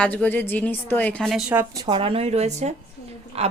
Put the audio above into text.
সাজগোজের জিনিস তো এখানে সব ছড়ানোই রয়েছে।